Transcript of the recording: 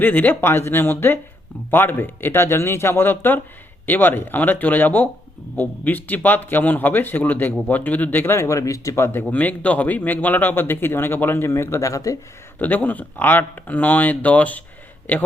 ধীরে ধীরে 5 দিনের মধ্যে বাড়বে, এটা জানিয়েছে আবহাওয়া দপ্তর। এবারে আমরা চলে যাব বৃষ্টিপাত কেমন হবে সেগুলো দেখব। বজ্রবিদ্যুৎ দেখলাম, এবারে বৃষ্টিপাত দেখব। মেঘ তো হবেই, মেঘমালাটা আবার দেখিয়ে দিই, অনেকে বলেন যে মেঘটা দেখাতে। তো দেখুন 8, 9, 10 এখন।